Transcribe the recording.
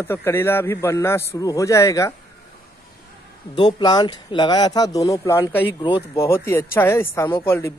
तो करेला भी बनना शुरू हो जाएगा। दो प्लांट लगाया था, दोनों प्लांट का ही ग्रोथ बहुत ही अच्छा है। इस थर्मोकोल।